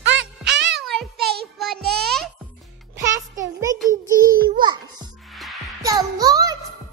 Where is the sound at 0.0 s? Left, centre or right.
Right.